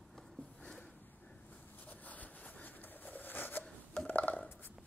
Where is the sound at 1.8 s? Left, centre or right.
Left.